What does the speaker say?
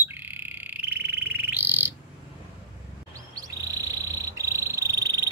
(no speech)